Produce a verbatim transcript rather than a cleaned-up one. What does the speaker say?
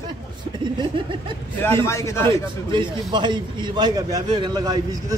फिलहाल भाई के जाने का जो इसकी भाई इस भाई का ब्याह भी होगा लगाई भी इसकी तो।